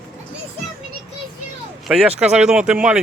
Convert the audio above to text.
Ти сам мені казав. Та я ж казав, я думав, ти маленький.